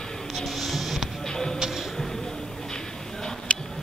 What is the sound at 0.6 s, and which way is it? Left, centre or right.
Music, centre.